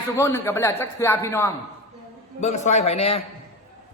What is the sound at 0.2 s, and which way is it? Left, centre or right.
A man's voice, centre.